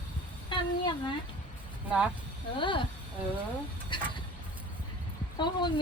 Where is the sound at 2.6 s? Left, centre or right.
Left.